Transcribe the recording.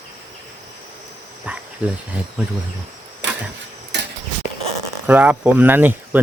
ไป เราจะให้มาดูนะครับผม ครับผม นั่นนี่เพื่อน